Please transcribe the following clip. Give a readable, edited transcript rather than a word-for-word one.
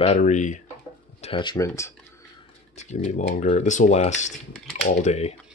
Battery attachment to give me longer. This will last all day.